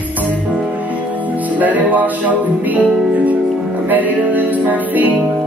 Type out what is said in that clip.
So let it wash over me. I'm ready to lose my feet.